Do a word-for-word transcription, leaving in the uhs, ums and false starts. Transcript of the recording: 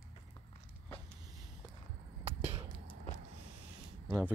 No,